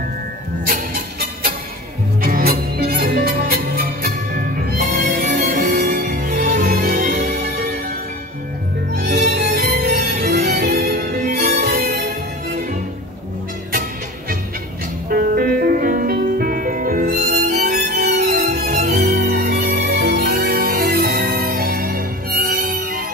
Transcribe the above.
(no speech)